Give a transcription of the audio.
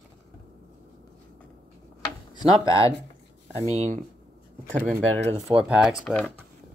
It's not bad. I mean, it could have been better to the 4 packs, but.